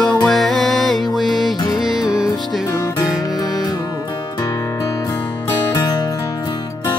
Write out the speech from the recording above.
The way we used to do.